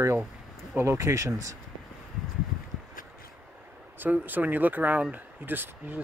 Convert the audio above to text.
Burial locations. So when you look around, you just